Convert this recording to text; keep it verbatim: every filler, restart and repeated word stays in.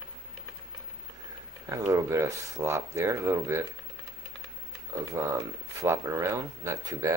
Got a little bit of slop there, a little bit of um, flopping around, not too bad.